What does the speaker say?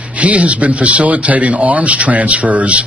He has been facilitating arms transfers.